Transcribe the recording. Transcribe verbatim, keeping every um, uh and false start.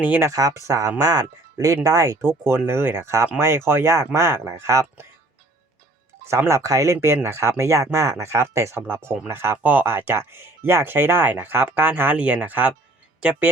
นี้นะครับสามารถเล่นได้ทุกคนเลยนะครับ ไม่ค่อยยากมากนะครับ สำหรับใครเล่นเป็นนะครับ ไม่ยากมากนะครับ แต่สำหรับผมนะครับ ก็อาจจะยากใช้ได้นะครับ การหาเหรียญนะครับ จะเป็น